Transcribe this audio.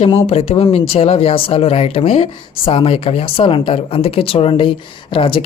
ప్రతిబింబించేలా వ్యాసాలు రాయటమే సామయిక వ్యాసాలు అంటారు. అందుకే చూడండి, రాజకీయ.